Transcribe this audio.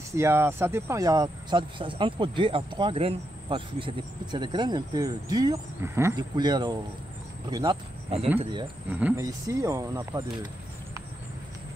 Ça dépend, il y a entre 2 à 3 graines par fruit. C'est des graines un peu dures, de couleur brunâtre à l'intérieur. Mais ici, on n'a pas de.